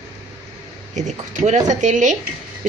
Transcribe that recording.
ये देखो थोड़ा सा तेल ले।